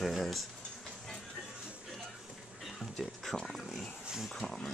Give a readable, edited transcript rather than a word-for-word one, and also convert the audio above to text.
They call me. Call me.